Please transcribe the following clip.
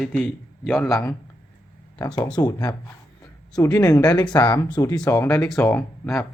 ถิติย้อนหลัง ทั้ง 2 สูตรนะครับ สูตรที่ 1 ได้เลข 3 สูตรที่ 2 ได้เลข 2 นะครับ